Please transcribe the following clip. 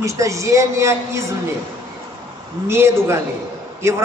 Уничтожения извне, недугами и.